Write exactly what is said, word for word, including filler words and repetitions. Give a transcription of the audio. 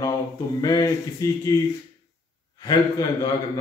हो, तो मैं किसी की हेल्प का इंतज़ार करना।